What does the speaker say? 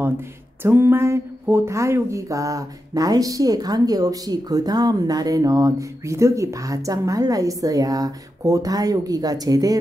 정말 그 다육이가 날씨에 관계없이 그 다음 날에는 위덕이 바짝 말라 있어야 그 다육이가 제대로.